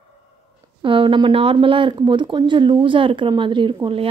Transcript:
நம்ம நார்மலாக இருக்கும்போது கொஞ்சம் லூஸாக இருக்கிற மாதிரி இருக்கும் இல்லையா?